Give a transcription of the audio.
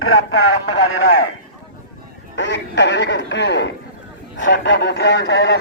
आता आरंभ झालेला आहे. एक तगडी कुस्ती सध्या भोपळ्यांच्या.